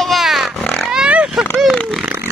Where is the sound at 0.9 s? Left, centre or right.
Centre.